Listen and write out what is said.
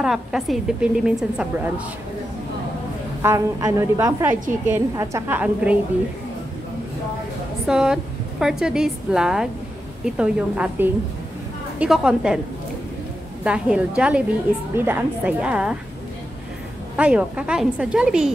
Kasi depende minsan sa branch. Ang ano, di ba, ang fried chicken at saka ang gravy. So, for today's vlog, ito yung ating i-content. Dahil Jollibee is bida ang saya, tayo kakain sa Jollibee.